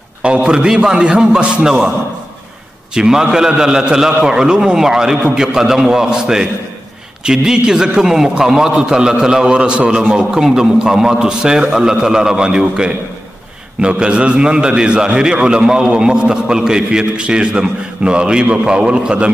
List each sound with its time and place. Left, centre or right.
0.2 s a man's voice: centre
2.9 s a man's voice: centre